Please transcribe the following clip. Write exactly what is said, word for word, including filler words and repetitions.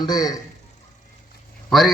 வந்து வருகை.